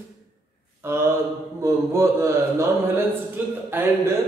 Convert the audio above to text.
Non-violence, truth and